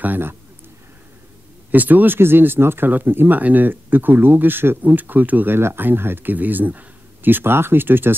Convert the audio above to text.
Keiner. Historisch gesehen ist Nordkalotten immer eine ökologische und kulturelle Einheit gewesen, die sprachlich durch das